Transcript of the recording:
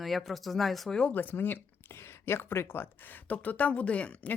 Я просто знаю свою область, мені як приклад. Тобто там буде.